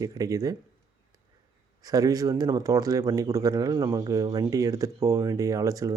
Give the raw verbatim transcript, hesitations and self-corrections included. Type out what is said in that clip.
கிடைக்கிது. சர்வீஸ் வந்து நம்ம தோட்டத்திலே பண்ணி கொடுக்கறதுனால நமக்கு வண்டி எடுத்துகிட்டு போக வேண்டிய அலைச்சல்.